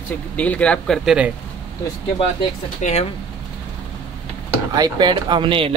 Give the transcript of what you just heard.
Deal grab करते रहे। तो इसके बाद देख सकते हैं हम आईपैड हमने।